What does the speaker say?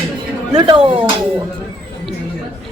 Ludo.